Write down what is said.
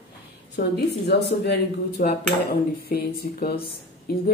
So this is also very good to apply on the face because it's going